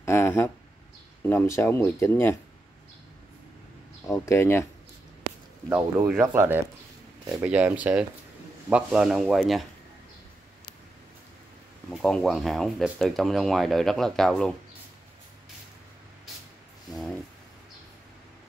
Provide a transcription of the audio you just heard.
AH5619 nha. Ok nha. Đầu đuôi rất là đẹp. Thì bây giờ em sẽ bắt lên em quay nha. Một con hoàn hảo, đẹp từ trong ra ngoài, đời rất là cao luôn. Đấy.